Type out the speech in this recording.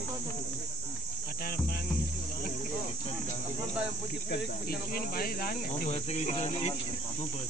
කට අර කරන්නේ නැතුව දාන්න. පිස්සු වෙන බය දාන්නේ. මම පර්ස් එක විතරනේ. මම.